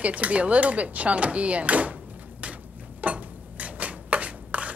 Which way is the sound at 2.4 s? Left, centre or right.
Right.